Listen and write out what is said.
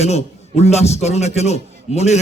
কেন? উল্লাস করো না কেন? মনে।